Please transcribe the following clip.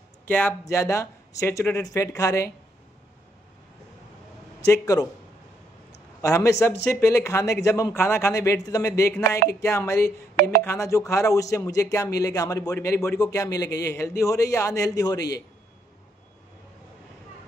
क्या आप ज़्यादा सैचुरेटेड फैट खा रहे हैं? चेक करो। और हमें सबसे पहले खाने, जब हम खाना खाने बैठते तो हमें देखना है कि क्या हमारी, ये मैं खाना जो खा रहा हूँ उससे मुझे क्या मिलेगा, हमारी बॉडी, मेरी बॉडी को क्या मिलेगा, ये हेल्दी हो रही है या अनहेल्दी हो रही है।